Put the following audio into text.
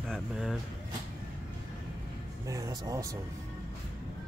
Batman. Man, that's awesome.